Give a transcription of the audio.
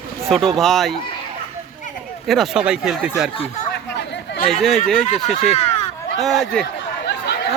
ছোট ভাই, এরা সবাই খেলতেছে আর কি। এই যে এই যে এই যে শেষে, এই যে।